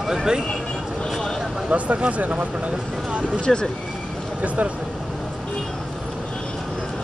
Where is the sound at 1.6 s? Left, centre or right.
Right.